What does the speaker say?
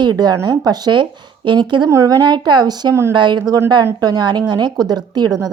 ഇടുകയാണ്. പക്ഷേ എനിക്കിത് മുഴുവനായിട്ട് ആവശ്യമുണ്ടായത് കൊണ്ടാണ് കേട്ടോ ഞാനിങ്ങനെ കുതിർത്തിയിടുന്നത്.